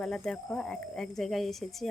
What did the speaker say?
বেলা দেখো এক জায়গায় এসেছি।